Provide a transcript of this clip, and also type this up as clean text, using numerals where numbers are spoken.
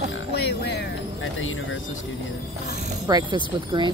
Wait, where? At the Universal Studios. Breakfast with Grinch.